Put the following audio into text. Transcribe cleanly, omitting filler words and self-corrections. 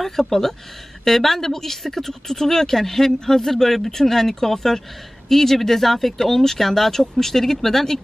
Kapalı. Ben de bu iş sıkı tutuluyorken hem hazır böyle bütün hani kuaför iyice bir dezenfekte olmuşken daha çok müşteri gitmeden ilk